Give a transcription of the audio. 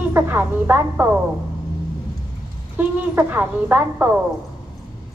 สถานีบ้านโป่ง ที่นี่สถานีบ้านโป่ง